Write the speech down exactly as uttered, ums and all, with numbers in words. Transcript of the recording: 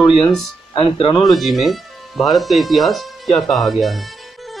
Historians and chronology में भारत का इतिहास क्या कहा गया है।